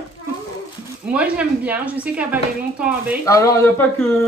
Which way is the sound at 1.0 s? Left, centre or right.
Centre.